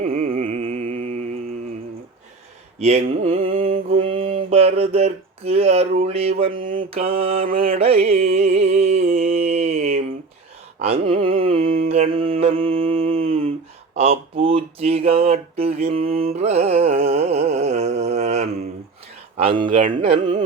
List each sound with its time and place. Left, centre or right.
0.0 s music: right
2.8 s mantra: right
7.6 s music: right
10.8 s mantra: right
13.9 s a sound: right
19.4 s carnatic music: centre